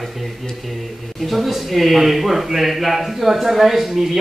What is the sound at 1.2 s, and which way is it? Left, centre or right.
Speech, centre.